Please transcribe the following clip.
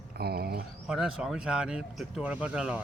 อ๋อ เพราะฉะนั้นสองวิชานี้ติดตัวเรามาตลอด